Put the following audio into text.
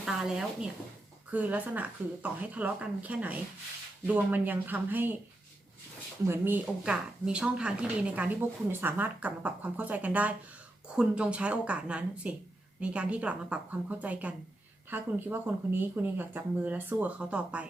ตาแล้วเนี่ย คือลักษณะคือต่อให้ทะเลาะกันแค่ไหน ดวงมันยังทำให้ เหมือนมีโอกาสมีช่องทางที่ดีในการที่พวกคุณสามารถกลับมาปรับความเข้าใจกันได้ คุณจงใช้โอกาสนั้นสิในการที่กลับมาปรับความเข้าใจกัน ถ้าคุณคิดว่าคนคนนี้คุณยังอยากจับมือและสู้กับเขาต่อไป